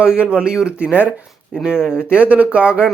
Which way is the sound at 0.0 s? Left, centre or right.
Right.